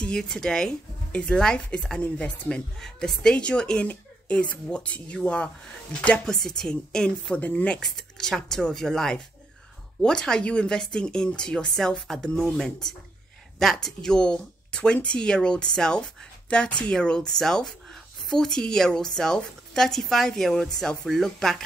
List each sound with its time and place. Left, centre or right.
0.0 s a woman's voice: centre